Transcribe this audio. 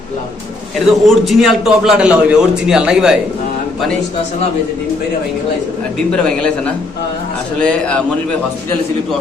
এটা তো original top লাটের Lahori ভাই, অরিজিনাল নাকি ভাই? মানে ডিম পেরে ভেঙে লাইছে। ডিম পেরে ভেঙে গেছে না? আসলে মনির ভাই হসপিটালে ছিল, একটু।